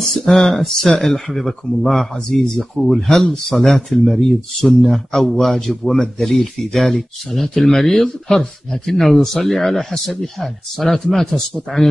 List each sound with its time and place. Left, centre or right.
0.0 s speech: centre
2.4 s speech: centre
2.8 s speech: centre